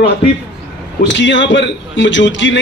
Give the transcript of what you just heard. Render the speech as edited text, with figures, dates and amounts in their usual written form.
आतिफ, उसकी यहाँ पर मौजूदगी नहीं।